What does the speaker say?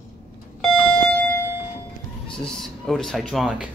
This is Otis Hydraulic.